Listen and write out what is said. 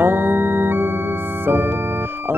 Sek.